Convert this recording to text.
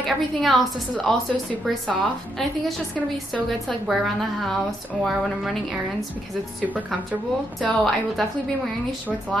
Like everything else, this is also super soft, and I think it's just gonna be so good to like wear around the house or when I'm running errands because it's super comfortable. So I will definitely be wearing these shorts a lot.